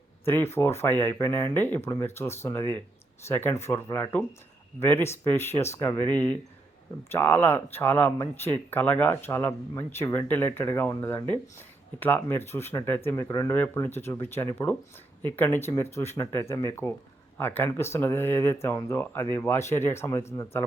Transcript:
3, 4, 5 అయిపోయినాయండి. ఇప్పుడు మీరు చూస్తున్నది second floor flat. Very స్పేషియస్గా, వెరీ చాలా చాలా మంచి కలగా, చాలా మంచి వెంటిలేటెడ్గా ఉన్నదండి. ఇట్లా మీరు చూసినట్టయితే మీకు రెండు వైపుల నుంచి చూపించాను. ఇప్పుడు ఇక్కడి నుంచి మీరు చూసినట్టయితే మీకు ఆ కనిపిస్తున్నది ఏదైతే ఉందో అది వాష్ ఏరియాకి సంబంధించిన తలుపు.